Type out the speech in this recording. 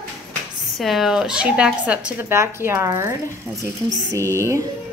So she backs up to the backyard, as you can see.